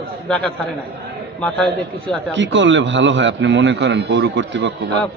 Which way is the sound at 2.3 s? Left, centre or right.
Right.